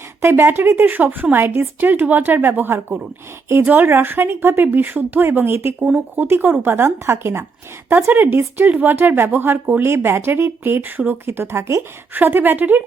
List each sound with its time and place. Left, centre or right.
0.2 s speech: right
8.1 s speech: right
9.8 s speech: right
11.3 s speech: right
12.1 s speech: right